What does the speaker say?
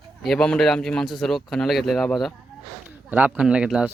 हे बा मंडळी, आमची माणसं सर्व खणाला घेतले राब, आता राब खणाला घेतला आज.